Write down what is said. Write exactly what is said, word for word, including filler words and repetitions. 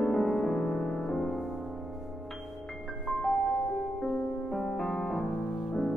(no speech)